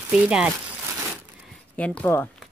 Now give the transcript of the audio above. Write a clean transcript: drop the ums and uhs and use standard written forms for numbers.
Peanuts. Yan po.